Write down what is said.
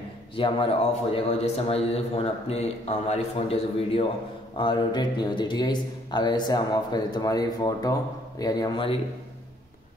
ये हमारा ऑफ हो जाएगा। और जैसे हमारी जैसे फ़ोन अपने हमारी फ़ोन जैसे वीडियो रोटेट नहीं होती, ठीक है। अगर ऐसे हम ऑफ कर दें तो हमारी फ़ोटो यानी हमारी।